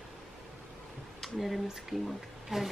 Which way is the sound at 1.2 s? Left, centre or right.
Centre.